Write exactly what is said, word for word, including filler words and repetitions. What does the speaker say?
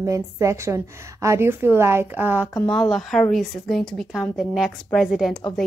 Section. Uh, do you feel like uh, Kamala Harris is going to become the next president of the